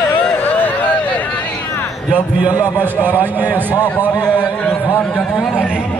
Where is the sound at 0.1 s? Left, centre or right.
Left.